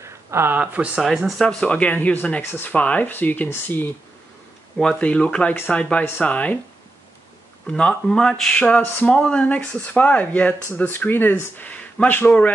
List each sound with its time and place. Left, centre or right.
0.0 s a sound: right
0.6 s speech: right
1.0 s speech: centre
1.4 s speech: centre; by 3.9 s left
4.9 s speech: centre
7.7 s speech: centre
8.6 s speech: left